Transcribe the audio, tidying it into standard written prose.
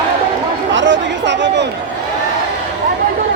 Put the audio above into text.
আরো ওদিকে চাপাবেন।